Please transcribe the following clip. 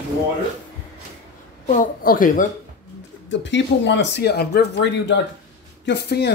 Water. Well, okay, let the people want to see it on rivradio.com. Your fans.